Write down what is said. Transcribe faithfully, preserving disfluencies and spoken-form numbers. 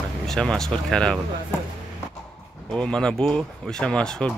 O'sha mashhur корабль. O, mana bu o'sha mashhur.